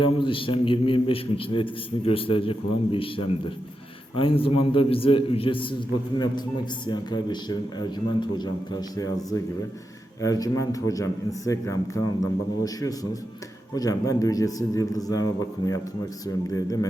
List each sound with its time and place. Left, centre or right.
0.0 s a man's voice: centre
6.8 s a man's voice: centre